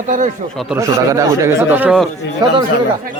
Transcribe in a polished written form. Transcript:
1700 টাকা ডাক উঠে গেছে দর্শক। 1700 টাকা।